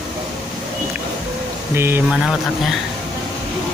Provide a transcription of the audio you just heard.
Di mana letaknya?